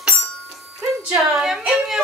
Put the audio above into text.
Good job. Yum, yum, yum.